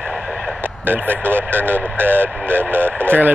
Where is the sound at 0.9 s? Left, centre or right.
Right.